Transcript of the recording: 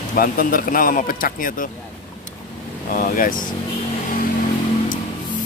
Banten terkenal sama pecaknya tuh. Oh, guys.